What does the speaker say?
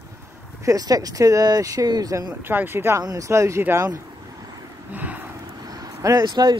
It sticks to the shoes and drags you down and slows you down. I know it slows